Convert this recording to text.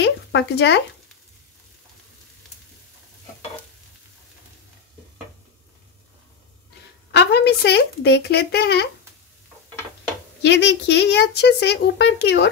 पक जाए। अब हम इसे देख लेते हैं। ये देखिए, ये अच्छे से ऊपर की ओर